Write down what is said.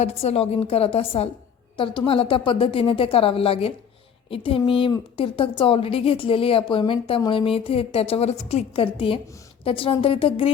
Log in करत असाल तर तुम्हाला त्या पद्धतीने ते करावं लागेल. इथे मी तीर्थकचं ऑलरेडी घेतलेली अपॉइंटमेंट, त्यामुळे मी इथे त्याच्यावरच क्लिक करते आहे. त्याच्यानंतर इथं ग्रीन.